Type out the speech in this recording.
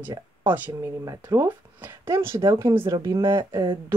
8 mm. Tym szydełkiem zrobimy